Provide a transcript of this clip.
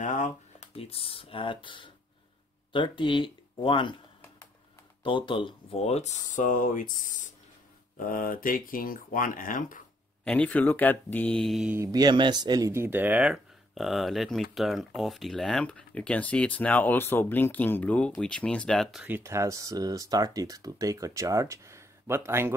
Now it's at 31 total volts, so it's taking 1 amp. And if you look at the BMS LED there, let me turn off the lamp, you can see it's now also blinking blue, which means that it has started to take a charge. But I'm